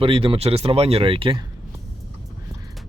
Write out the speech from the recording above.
Переїдемо через трамвайні рейки.